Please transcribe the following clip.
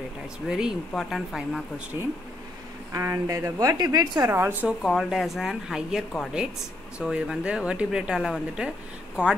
It's very important 5 mark question. And the vertebrates are also called as an higher chordates. So இது வந்து vertebrataல வந்துட்டு.